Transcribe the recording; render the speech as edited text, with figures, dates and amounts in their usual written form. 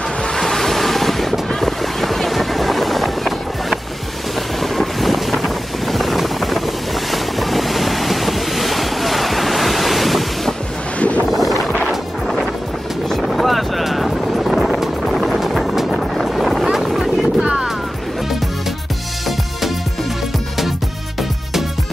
Și plaja!